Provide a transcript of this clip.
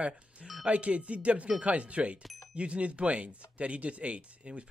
Alright, kids, C-Dub's gonna concentrate using his brains that he just ate. And it was.